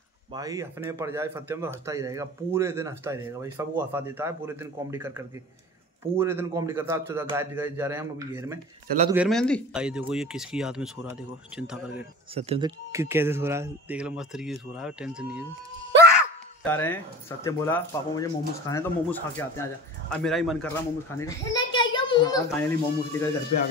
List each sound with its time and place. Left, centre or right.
0.3 s speech: centre
12.4 s speech: right; by 15.4 s centre
16.6 s speech: centre
21.7 s a child's voice: left